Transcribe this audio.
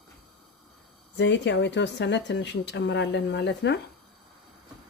ዘይት ያው የተወሰነ ትንሽ እንጨምራለን ማለት ነው።